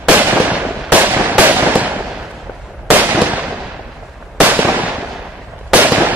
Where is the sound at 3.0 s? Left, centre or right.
Right.